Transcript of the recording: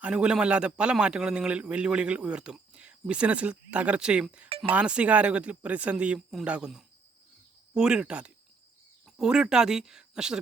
അനുകൂലമല്ലാത്ത പല മാറ്റങ്ങളും നിങ്ങളിൽ വെല്ലുവിളികൾ ഉയർത്തും. ബിസിനസ്സിൽ തകർച്ചയും മാനസികാരോഗ്യത്തിൽ പ്രതിസന്ധിയും ഉണ്ടാകുന്നു. പൂരുരുട്ടാതി. പൂരുരുട്ടാതി നക്ഷത്ര.